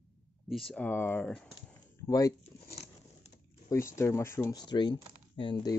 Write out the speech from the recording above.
These are white oyster mushroom strain, and they